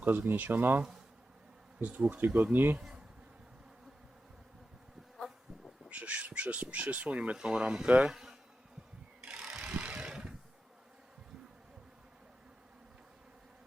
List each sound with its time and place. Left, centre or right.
0.0 s speech: right
2.0 s speech: right
5.9 s speech: right
8.1 s bee: centre
9.2 s wood: centre